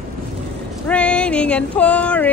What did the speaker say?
Raining and pouring.